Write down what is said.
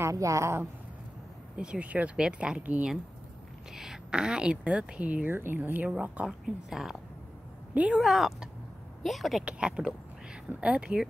Howdy, y'all. This is Cheryl's website again. I am up here in Little Rock, Arkansas. Little Rock! Yeah, the capital. I'm up here.